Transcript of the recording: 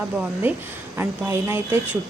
బాగుంది. అండ్ పైన అయితే చుట్టూ.